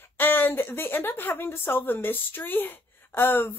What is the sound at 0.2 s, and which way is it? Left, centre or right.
Speech, left.